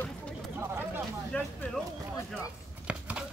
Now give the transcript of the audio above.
Já esperou uma já.